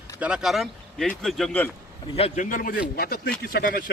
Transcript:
त्याला कारण या इथलं जंगल आणि ह्या जंगलमध्ये वाटत नाही की सटाणा.